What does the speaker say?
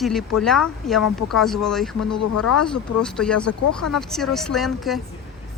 Цілі поля, я вам показувала їх минулого разу, просто я закохана в ці рослинки.